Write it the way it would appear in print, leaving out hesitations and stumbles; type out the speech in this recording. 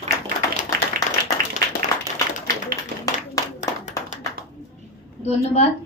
ধন্যবাদ।